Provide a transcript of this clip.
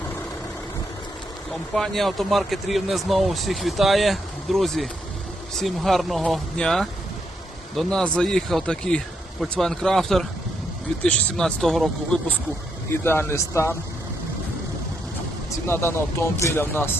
Компанія «Автомаркет Рівне» знову всіх вітає. Друзі, всім гарного дня. До нас заїхав такий Volkswagen Crafter 2017 року випуску. Ідеальний стан. Ціна даного автомобіля в нас